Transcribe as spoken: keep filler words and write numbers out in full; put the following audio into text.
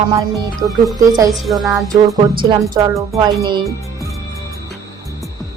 আমার মেয়ে তো ঢুকতেই চাইছিল না, জোর করছিলাম চলো ভয় নেই।